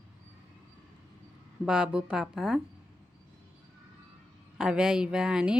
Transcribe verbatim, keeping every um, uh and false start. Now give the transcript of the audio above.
బాబు పాప అవే ఇవే అని.